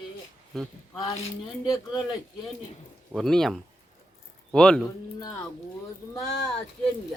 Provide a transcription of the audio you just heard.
12 ఎకరాల చేని. ఒర్నియమ్మ. ఓళ్ళు? జొన్న, గోధుమ, శనగ.